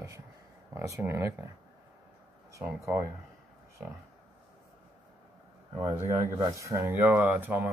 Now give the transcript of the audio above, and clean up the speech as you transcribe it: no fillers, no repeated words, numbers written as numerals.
Well, that's your new nickname. That's what I'm gonna call you. So, anyways, I gotta get back to training. Yo, to all my